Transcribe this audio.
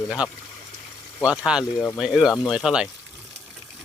นะครับ ว่าท่าเรือไม่เอื้ออำนวยเท่าไหร่